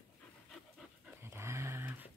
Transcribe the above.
Ta-da!